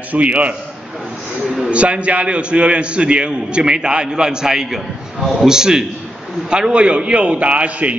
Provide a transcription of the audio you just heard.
除以2，3加6除以2变4.5，就没答案，你就乱猜一个。不是，它如果有诱答选。